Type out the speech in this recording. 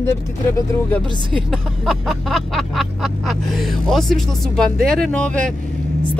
Da ti treba druga brzina. Osim što su bandere nove,